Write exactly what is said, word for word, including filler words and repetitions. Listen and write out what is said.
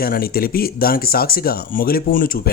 తెలిపి దానికి సాక్షిగా మొగలి పువ్వును చూపాడు.